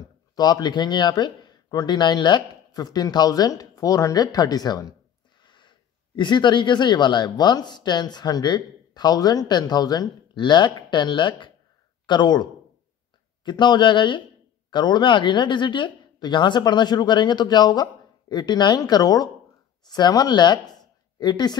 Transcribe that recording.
तो आप लिखेंगे यहाँ पे 29,15,437। इसी तरीके से ये वाला है ones tens hundred thousand 10,000 lakh 10 lakh crore. कितना हो जाएगा ये? करोड़ में आ गई ना डिजिट ये, तो यहाँ से पढ़ना शुरू करेंगे तो क्या होगा, 89 करोड़ 7 लाख 86।